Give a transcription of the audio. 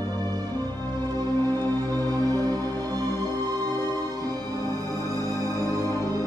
(no speech)